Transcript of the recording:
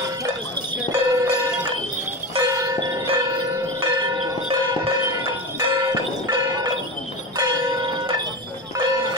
(no speech)